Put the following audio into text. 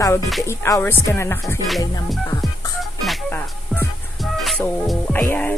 Tawag dito, 8 hours ka na nakakilay ng pack. Na pack. So, ayan.